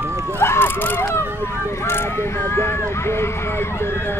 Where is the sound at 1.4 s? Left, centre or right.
Left.